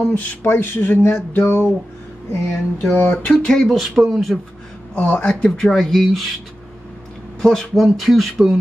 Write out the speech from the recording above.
Spices in that dough, and 2 tablespoons of active dry yeast, plus 1 teaspoon.